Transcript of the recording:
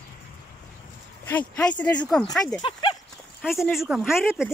Hai, hai să ne jucăm, haide! Hai să ne jucăm, hai repede!